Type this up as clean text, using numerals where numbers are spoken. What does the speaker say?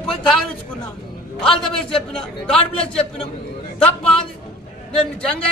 పోయి తాగలించుకున్నా, all the best చెప్పిన, God bless చెప్పిన తప్ప నేను నిజంగా.